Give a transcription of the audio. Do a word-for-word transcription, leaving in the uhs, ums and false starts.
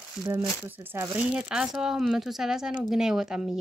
በመቶ ስልሳ ብር። ይሄ ጣሳው አሁን መቶ ሰላሳ ነው፣ ግን አይወጣም።